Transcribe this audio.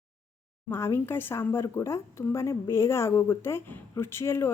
ಮಾವಿನಕಾಯಿ ಸಾಂಬಾರು ಕೂಡ ತುಂಬಾ ಬೇಗ ಆಗೋಗುತ್ತೆ, ರುಚಿಯಲ್ಲೂ.